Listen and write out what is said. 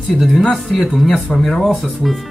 До 12 лет у меня сформировался свой